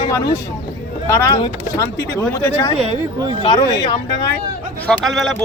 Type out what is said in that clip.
মানুষ তারা শান্তিতে ঘুমোতে চায়, কারণ এই আমডাঙ্গায় সকালবেলা।